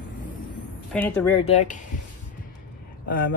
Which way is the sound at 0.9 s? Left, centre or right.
Centre.